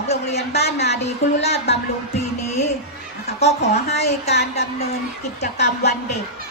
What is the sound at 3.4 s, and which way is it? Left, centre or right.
A woman's voice, centre.